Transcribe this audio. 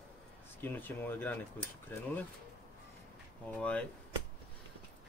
Skinut ćemo ove grane koje su krenule.